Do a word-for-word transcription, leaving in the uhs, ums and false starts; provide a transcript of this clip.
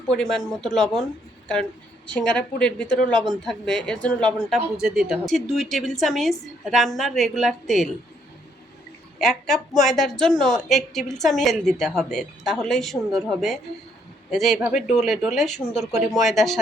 পরিমাণ মতো লবণ, কারণ সিঙ্গারা পুরের ভিতরেও লবণ থাকবে, এর জন্য লবণটা বুঝে দিতে হবে। দুই টেবিল চামচ রান্নার রেগুলার তেল। এক কাপ ময়দার জন্য এক টেবিল চামচ তেল দিতে হবে, তাহলেই সুন্দর হবে। এই যে এইভাবে ডলে ডলে সুন্দর করে ময়দার সাথে।